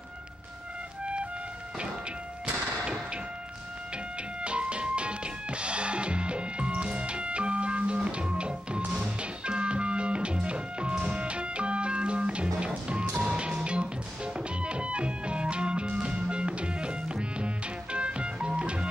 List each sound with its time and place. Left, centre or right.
2.4 s music: right
4.4 s music: right